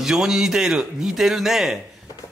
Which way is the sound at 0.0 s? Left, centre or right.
Centre.